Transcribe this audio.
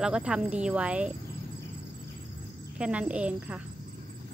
เราก็ทำดีไว้ แค่นั้นเองค่ะ